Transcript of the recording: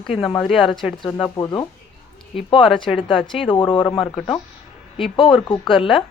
இந்த மாதிரி அரைச்சி எடுத்துகிட்டு வந்தால் போதும். இப்போது அரைச்சி எடுத்தாச்சு. இது ஒரு ஓரமாக இருக்கட்டும். இப்போது ஒரு குக்கரில்